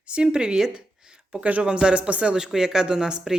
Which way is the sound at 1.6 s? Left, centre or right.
Centre.